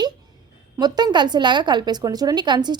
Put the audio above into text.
మొత్తం కలిసేలాగా కలిపేసుకోండి. చూడండి,